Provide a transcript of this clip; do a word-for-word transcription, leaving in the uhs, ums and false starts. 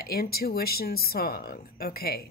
Intuition song. Okay.